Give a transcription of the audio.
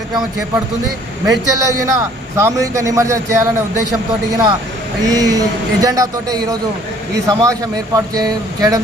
కార్యక్రమం చేపడుతుంది. మేడ్చల్లో సామూహిక నిమజ్జనం చేయాలనే ఉద్దేశంతో ఈ ఎజెండాతోటే ఈరోజు ఈ సమావేశం ఏర్పాటు చేయడం.